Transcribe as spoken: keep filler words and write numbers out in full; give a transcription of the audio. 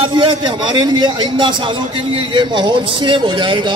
यह है कि हमारे लिए आइंदा सालों के लिए ये माहौल सेव हो जाएगा।